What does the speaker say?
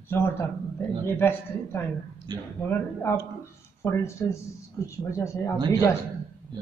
जोहर तक, ये best time है। मगर आप फॉर इंस्टेंस कुछ वजह से आप नहीं जा सकते।